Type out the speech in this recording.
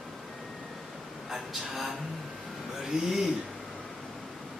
อัญชันเมอรี่